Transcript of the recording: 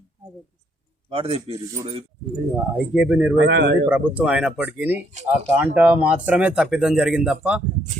బాట తెప్పిర్రు చూడు. ఐకేపీ నిర్వహిస్తున్నది ప్రభుత్వం అయినప్పటికీ ఆ కాంటా మాత్రమే తప్పిదం జరిగింది తప్ప.